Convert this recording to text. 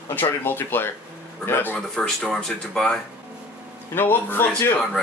Uncharted multiplayer. Remember when the first storms hit Dubai? You know what? Fuck you.